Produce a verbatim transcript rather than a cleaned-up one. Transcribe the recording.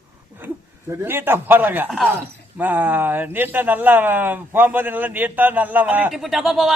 நீட்டா போறாங்க. ம- நீட்டா நல்லா போகும்போது நல்லா நீட்டா நல்லா வ- டிப்பு டப்பா போவா.